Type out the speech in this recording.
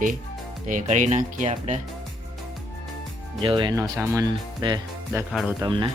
તો એ કરી નાખીએ આપણે. જો એનો સામાન આપણે દેખાડું તમને.